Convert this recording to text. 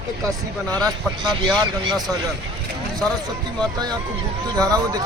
Kashi, Banaras, Patna, Bihar, Ganga Sagar, Saraswati माता यहाँ को गुप्त धारा वो।